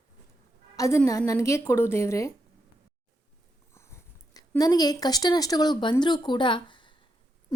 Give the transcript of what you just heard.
ಅದನ್ನು ನನಗೆ ಕೊಡು ದೇವರೇ. ನನಗೆ ಕಷ್ಟ ನಷ್ಟಗಳು ಬಂದರೂ ಕೂಡ.